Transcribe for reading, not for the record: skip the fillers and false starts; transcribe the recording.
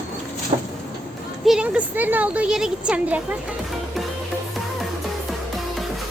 Pringles'ların olduğu yere gideceğim direkt ben.